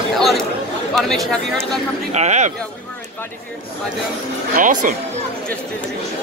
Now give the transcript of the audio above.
Automation, have you heard of that company? I have. Yeah, we were invited here by them. Awesome. Just visiting.